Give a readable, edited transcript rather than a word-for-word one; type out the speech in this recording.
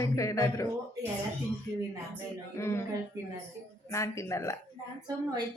ಏನಾದ್ರು. ಎಲ್ಲ ತಿಂತೀವಿ ನಾವೇನು, ತಿನ್ನಲ್ಲ. ನಾನು ತಿನ್ನಲ್ಲ. ನಾನು ಸುಮ್ಮನೆ.